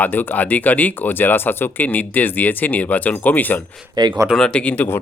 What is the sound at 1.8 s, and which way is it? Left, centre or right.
Speech, left.